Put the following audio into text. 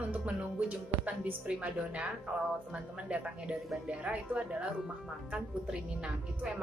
Untuk menunggu jemputan bis Primadona, kalau teman-teman datangnya dari bandara, itu adalah rumah makan Putri Minang. Itu emang